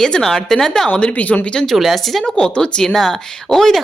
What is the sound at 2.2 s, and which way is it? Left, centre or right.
Speech, left.